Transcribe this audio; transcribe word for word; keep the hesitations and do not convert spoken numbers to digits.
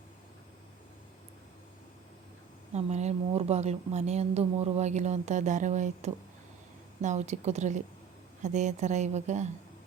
ನಮ್ಮ ಮನೇಲಿ ಮೂರು ಬಾಗಿಲು, ಮನೆಯೊಂದು ಮೂರು ಬಾಗಿಲು ಅಂತ ಧಾರಾವಾಹಿ ಇತ್ತು ನಾವು ಚಿಕ್ಕದ್ರಲ್ಲಿ. ಅದೇ ಥರ ಇವಾಗ.